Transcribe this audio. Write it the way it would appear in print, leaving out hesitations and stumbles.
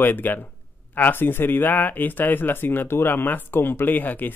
Edgar. A sinceridad, esta es la asignatura más compleja que